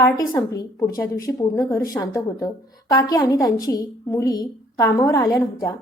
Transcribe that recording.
Party संपली. पुढच्या दिवशी पूर्ण घर शांत होतं. काकी आणि त्यांची मुली कामावर आल्या नव्हत्या.